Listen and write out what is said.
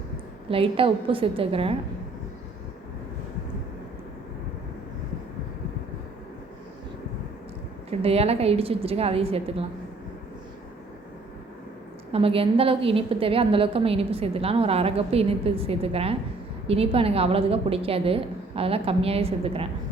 லைட்டாக உப்பு சேர்த்துக்கிறேன். 2 ஏலக்காய் இடித்து வச்சுருக்கேன், அதையும் சேர்த்துக்கலாம். நமக்கு எந்த அளவுக்கு இனிப்பு தேவையோ அந்தளவுக்கு நம்ம இனிப்பு சேர்த்துக்கலாம். நான் ஒரு அரை கப்பு இனிப்பு சேர்த்துக்கிறேன். இனிப்பு எனக்கு அவ்வளோதுக்காக பிடிக்காது, அதெல்லாம் கம்மியாகவே சேர்த்துக்கிறேன்.